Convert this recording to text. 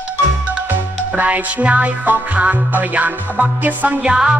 ប្រែឆ្ងាយអខានប្រយ៉ាងក្បត់ទៀតសន្យា។